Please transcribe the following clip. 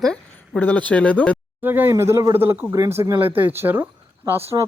అయితే విడుదల చేయలేదు. తాజాగా ఈ నిధుల విడుదలకు గ్రీన్ సిగ్నల్ అయితే ఇచ్చారు. రాష్ట్ర.